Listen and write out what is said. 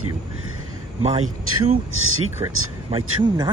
You my two secrets, my two